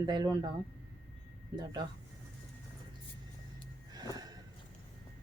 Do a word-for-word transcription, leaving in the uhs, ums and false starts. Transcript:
എന്തായാലും ഉണ്ടാവും. എന്താട്ടോ.